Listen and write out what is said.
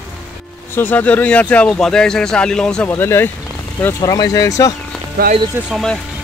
सो साथीहरू, यहाँ चाहिँ अब भदै आइसकेको छ, आली लाउँछ भदैले है। मेरो छोरा पनि आइसकेको छ। र अहिले चाहिँ समय।